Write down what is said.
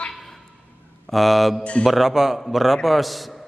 Berapa